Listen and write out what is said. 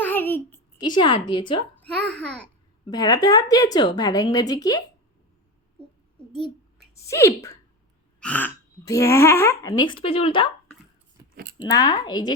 কিসে হাত দিয়েছো? হ্যাঁ। ভেড়াতে হাত দিয়েছো? ভেড়া ইংরেজি কি? Sheep. Next page উল্টাও না, এই যে।